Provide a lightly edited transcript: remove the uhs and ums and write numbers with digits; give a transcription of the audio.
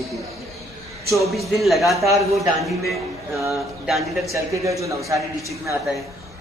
24 दिन लगातार वो डांडी तक चल के गए, जो नवसारी डिस्ट्रिक्ट में आता है।